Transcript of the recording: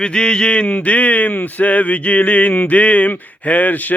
Sevdiğindim, sevgilindim, her şey.